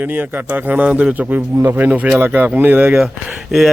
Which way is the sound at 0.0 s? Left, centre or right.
Right.